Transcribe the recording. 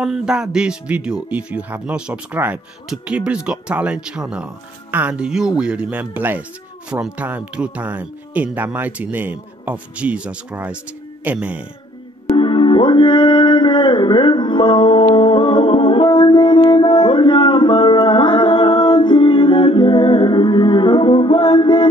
Under this video if you have not subscribed to Kibri's Got Talent channel, and you will remain blessed from time through time in the mighty name of Jesus Christ. Amen. Onye na-eme mma, onye amara.